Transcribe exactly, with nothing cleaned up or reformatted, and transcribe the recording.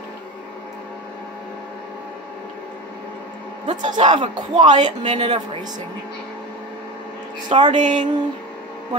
Let's just have a quiet minute of racing. Starting.